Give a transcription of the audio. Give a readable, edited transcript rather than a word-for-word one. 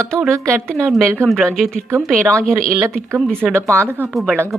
அத்தோடு கர்தினால் மெல்கம் ரஞ்சித்திற்கும் பேராயர் இல்லத்திற்கும் விசேட பாதுகாப்பு வழங்க.